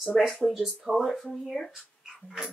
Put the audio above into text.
So basically you just pull it from here.